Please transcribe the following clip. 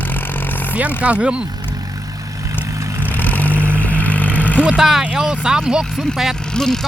เสียงกระหึ่ม คูต้า L3608 รุ่น